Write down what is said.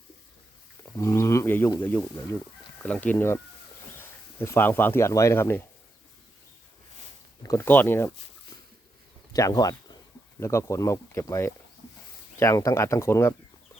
อย่ายุ่งอย่ายุ่งอย่ายุ่งกำลังกินอยู่ครับ ไอ้ฟางที่อัดไว้นะครับนี่ ก้อนๆนี้นะครับ จ้างเขาอัด แล้วก็ขนมาเก็บไว้ จ้างทั้งอัดทั้งขนครับ